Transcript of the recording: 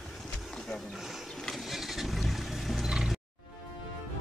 Good job.